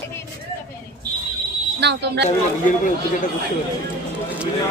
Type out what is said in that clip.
নাও তোমরা। নিজের উপরে অত্যাচারটা করতে পারছি।